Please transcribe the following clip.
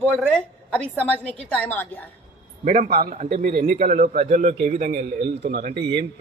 बोल रहे, अभी समझने की टाइम आ गया है। మేడం, అంటే మీరు ఎన్నికలలో ప్రజల్లోకి ఏ విధంగా వెళ్తున్నారు? అంటే ఏం?